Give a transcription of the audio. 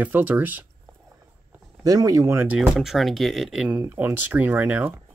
Filters. Then what you want to do, I'm trying to get it in on screen right now.